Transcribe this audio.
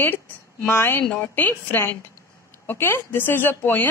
My Naughty Friend. Okay, this is a poem.